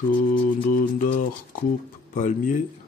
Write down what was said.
Chaudron d'or, coupe, palmier.